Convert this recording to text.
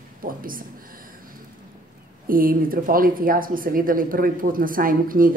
Potpisa. I mitropolit i ja smo se videli prvi put na sajmu knjiga.